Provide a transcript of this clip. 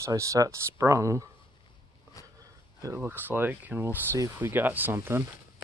Isette sprung, it looks like, and we'll see if we got something.